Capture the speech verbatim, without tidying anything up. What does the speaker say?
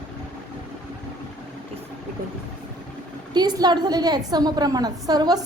तीस, एकोणतीस. तीस लाडू झालेले आहेत समप्रमाणात सर्व.